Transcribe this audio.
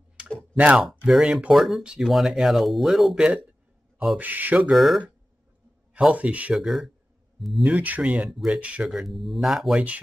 Now, very important, you want to add a little bit of sugar, healthy sugar, nutrient-rich sugar, not white sugar.